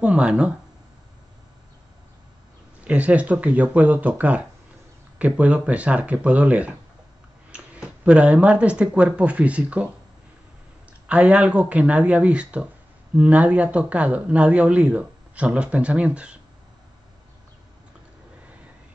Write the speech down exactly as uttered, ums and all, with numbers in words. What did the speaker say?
Humano es esto que yo puedo tocar, que puedo pesar, que puedo leer. Pero además de este cuerpo físico, hay algo que nadie ha visto, nadie ha tocado, nadie ha olido, son los pensamientos.